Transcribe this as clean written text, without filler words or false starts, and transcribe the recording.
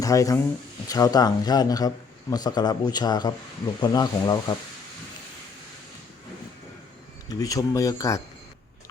ไทยทั้งชาวต่างชาตินะครับ มาสักการะบูชาครับหลวงพ่อนาคของเราครับ เดี๋ยวไปชมบรรยากาศ